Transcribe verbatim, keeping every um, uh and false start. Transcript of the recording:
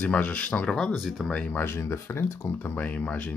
As imagens que estão gravadas e também a imagem da frente, como também a imagem.